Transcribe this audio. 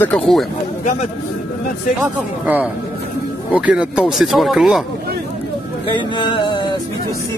أخويا. وكاين الطوسي تبارك الله. كاين سميتو.